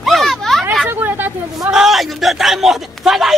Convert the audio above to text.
Essa agulha tá tendo mais. Ai, meu Deus, tá mordendo. Sai daí!